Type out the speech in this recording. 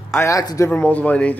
I asked a different multivitamin.